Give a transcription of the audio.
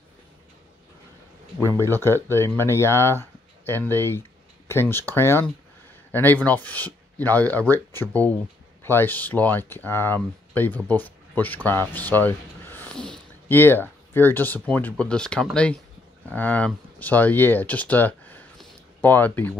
When we look at the Mini R and the King's Crown, and even off, you know, a reputable place like Beaver Bushcraft. So yeah, very disappointed with this company. So yeah, just a buyer beware.